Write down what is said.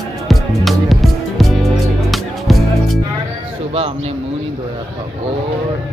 सुबह हमने मुंह नहीं धोया था और।